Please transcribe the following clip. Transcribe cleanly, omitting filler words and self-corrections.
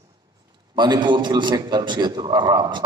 Manipur thil thleng kan hriat tur a rapthlak.